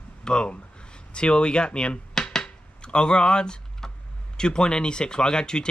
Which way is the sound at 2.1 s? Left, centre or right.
Centre.